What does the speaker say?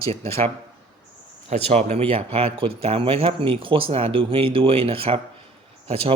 7 นะครับ ถ้าชอบและไม่อยากพลาดกดติดตามไว้ครับ มีโฆษณาดูให้ด้วยนะครับ ถ้าชอบ